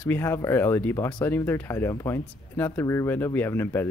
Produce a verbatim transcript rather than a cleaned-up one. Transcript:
We have our L E D box lighting with our tie down points, and at the rear window we have an embedded